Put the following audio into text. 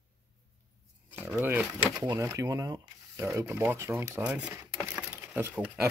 I really have to pull an empty one out. Did I open the box wrong side? That's cool.